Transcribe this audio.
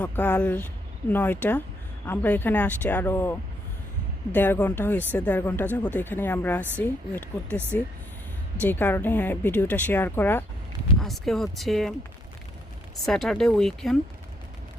সকাল 9টা। আমরা এখানে আসতে আরও 1.5 ঘন্টা হয়েছে। 1.5 ঘন্টা যাবত এখানে আমরা আছি, ওয়েট করতেছি, যে কারণে ভিডিওটা শেয়ার করা। আজকে হচ্ছে স্যাটারডে উইকেন্ড।